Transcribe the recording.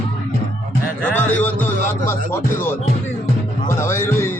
રબારી હોત તો વાતમાં છોટી હોત, પણ હવે એ.